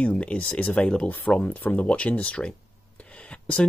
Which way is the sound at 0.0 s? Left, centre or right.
Left.